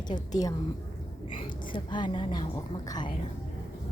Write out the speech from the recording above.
เจ้าเตรียม เสื้อผ้าหน้าหนาวออกมาขายแล้ว